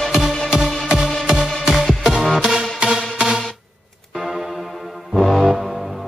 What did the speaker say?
(no speech)